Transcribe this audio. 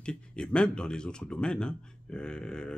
Et même dans les autres domaines, hein.